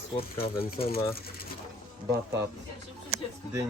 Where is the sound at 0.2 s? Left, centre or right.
Centre.